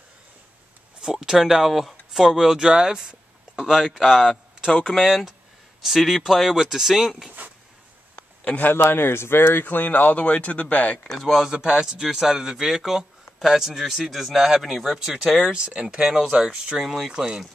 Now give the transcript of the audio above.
Turned down four-wheel drive, like tow command, CD player with the sync, and headliner is very clean all the way to the back, as well as the passenger side of the vehicle. Passenger seat does not have any rips or tears, and panels are extremely clean.